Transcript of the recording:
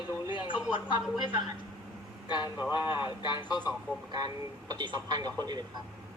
รู้เรื่อง ขมวดความรู้ให้ฟังหน่อย การแบบว่าการเข้าสังคมการปฏิสัมพันธ์กับคนอื่นครับ